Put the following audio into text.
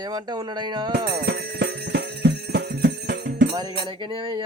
ఏమంటే ఉన్నాడైనా మరి కనుకనే.